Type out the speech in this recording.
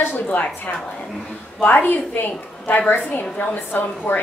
Especially Black talent. Why do you think diversity in film is so important?